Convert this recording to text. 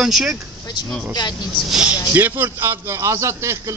Չեք։ Почему в пятницу? Երբ որ ազատ տեղ։